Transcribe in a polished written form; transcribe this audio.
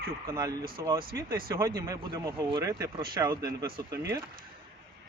YouTube каналі Лісова освіта. І сьогодні ми будемо говорити про ще один висотомір.